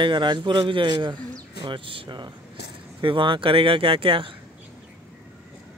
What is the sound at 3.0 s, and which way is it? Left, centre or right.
Speech, right.